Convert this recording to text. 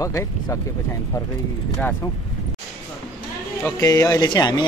है, सकिएपछि हामी फर्किरहेछौँ। ओके, अहिले चाहिँ हामी।